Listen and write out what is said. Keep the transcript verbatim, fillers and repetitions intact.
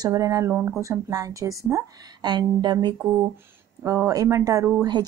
ఎవరైనా లోన్ కోసం ప్లాన్ చేసినా అండ్ మీకు ఏమంటారు.